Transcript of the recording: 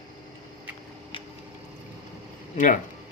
เนี่ย